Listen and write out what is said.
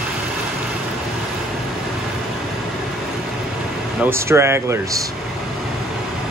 No stragglers.